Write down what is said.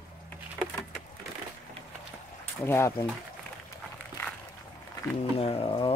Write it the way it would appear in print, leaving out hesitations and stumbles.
What happened? No.